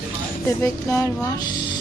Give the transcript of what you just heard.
Bebekler var.